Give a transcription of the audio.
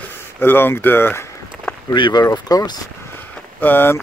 Along the river, of course. And